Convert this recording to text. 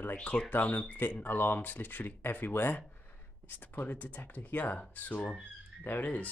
Like cut down and fitting alarms literally everywhere, is to put a detector here. So there it is.